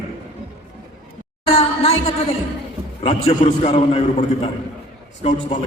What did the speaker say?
ನಾಯಕತ್ವದಲ್ಲಿ. ರಾಜ್ಯ ಪುರಸ್ಕಾರವನ್ನು ಇವರು ಪಡೆದಿದ್ದಾರೆ. ಸ್ಕೌಟ್ಸ್ ಬಾಲಕ.